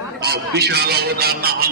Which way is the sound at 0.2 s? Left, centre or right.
Right.